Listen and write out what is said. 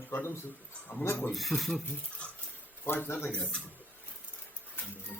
Yukarıda mısın? Amına koyayım. Fight nereden geldi?